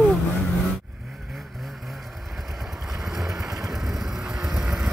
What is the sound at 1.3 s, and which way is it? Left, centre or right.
Vehicle, centre.